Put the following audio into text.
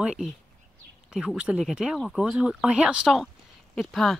I det hus, der ligger derovre, Gåsehud. Og her står et par.